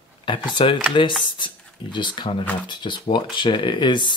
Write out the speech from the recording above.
Episode list, you just kind of have to just watch it. It is